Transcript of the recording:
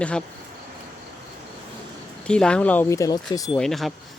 นะครับ ที่ร้านของเรามีแต่รถสวยๆนะครับ